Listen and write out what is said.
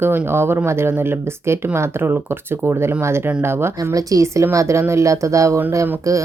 Over മധുരമൊന്നുമില്ല, biscuit മാത്രമേ ഉള്ളൂ കുറച്ച് കൂടുതൽ മധുരം ഉണ്ടാവുക. നമ്മൾ ചീസിൽ മധുരമൊന്നും ഇല്ലാത്തതാവുകൊണ്ട് നമുക്ക്.